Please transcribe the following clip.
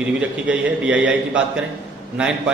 गिरवी रखी गई है। DII की बात करें 9.